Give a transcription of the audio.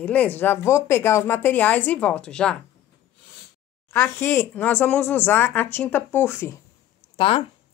Beleza? Já vou pegar os materiais e volto já. Aqui, nós vamos usar a tinta Puff, tá?